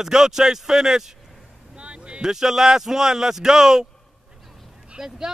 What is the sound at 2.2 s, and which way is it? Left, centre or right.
Speech, centre.